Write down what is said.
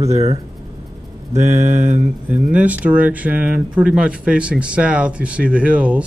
There. Then in this direction, pretty much facing south, you see the hills.